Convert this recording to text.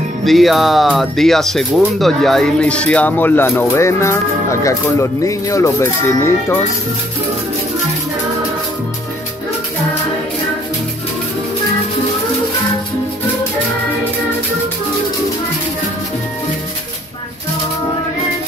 Día segundo, ya iniciamos la novena, acá con los niños, los vecinitos.